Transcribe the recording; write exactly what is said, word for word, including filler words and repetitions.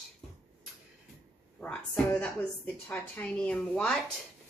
Right, so that was the titanium white.